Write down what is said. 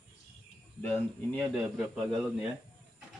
Dan ini ada berapa galon ya?